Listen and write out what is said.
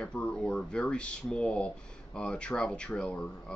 Camper or very small travel trailer.